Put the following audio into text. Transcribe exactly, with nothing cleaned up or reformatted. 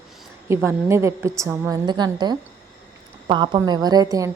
ఇవన్నీ తెప్పించాము. ఎందుకంటే పాపం ఎవరైతే.